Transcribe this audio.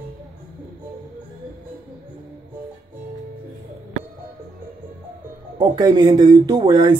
Ok, mi gente de YouTube, voy a ir